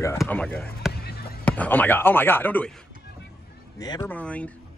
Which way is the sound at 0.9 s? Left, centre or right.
Left.